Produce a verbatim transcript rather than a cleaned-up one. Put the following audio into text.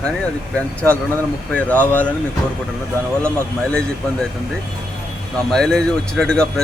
కానీ అది పెంచాలి, రెండు వందల ముప్పై రావాలని మేము కోరుకుంటున్నాం. దానివల్ల మాకు మైలేజ్ ఇబ్బంది అవుతుంది. మా మైలేజ్ వచ్చేటట్టుగా.